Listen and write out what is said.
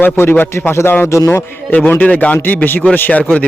সবাই পরিবারটির পাশে দাঁড়ানোর জন্য এই বোনটির এই গানটি বেশি করে শেয়ার করে দিবেন।